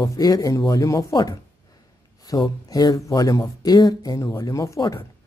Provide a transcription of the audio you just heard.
Of air and volume of water. So here volume of air and volume of water.